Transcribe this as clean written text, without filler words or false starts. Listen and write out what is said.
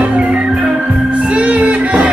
(no speech)